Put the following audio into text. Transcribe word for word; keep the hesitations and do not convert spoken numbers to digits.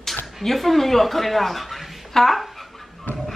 You're from New York, cut it out. Huh?